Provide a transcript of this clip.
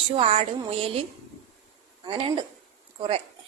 പശു, ആട്, മുയൽ അങ്ങനെയുണ്ട് കുറേ.